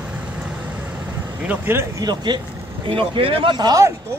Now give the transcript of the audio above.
Y nos quiere matar.